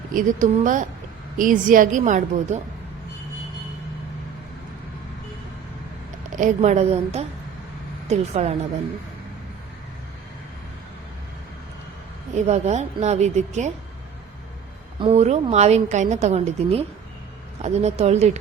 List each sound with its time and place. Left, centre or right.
0.1 s a woman's voice: right
6.3 s a woman's voice: right
12.3 s a woman's voice: right
14.9 s a woman's voice: right